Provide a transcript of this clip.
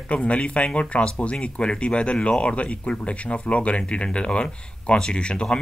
Of nullifying और transposing equality by the law और the equal protection of law guaranteed under our constitution. तो हमें